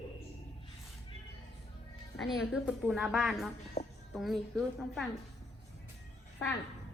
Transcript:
อันนี้ก็คือประตูหน้าบ้านเนาะ ตรงนี้คือทางฝั่ง